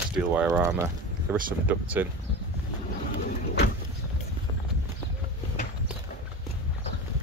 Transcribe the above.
Steel wire armour. There is some ducting.